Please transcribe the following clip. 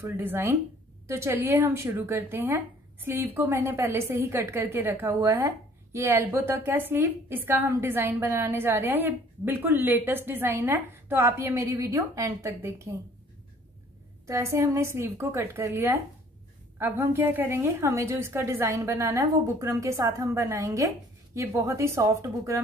Full design. तो चलिए हम शुरू करते हैं। स्लीव को मैंने पहले से ही कट करके रखा हुआ है। ये एल्बो तक है स्लीव, इसका हम डिजाइन बनाने जा रहे हैं। ये बिल्कुल लेटेस्ट डिजाइन है, तो आप ये मेरी वीडियो एंड तक देखें। तो ऐसे हमने स्लीव को कट कर लिया है। अब हम क्या करेंगे, हमें जो इसका डिजाइन बनाना है वो बुकरम के साथ हम बनाएंगे। ये बहुत ही सॉफ्ट बुकरम।